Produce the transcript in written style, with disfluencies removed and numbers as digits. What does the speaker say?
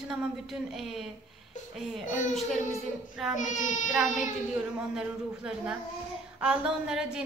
Ama bütün ölmüşlerimizin rahmet diliyorum onların ruhlarına. Allah onlara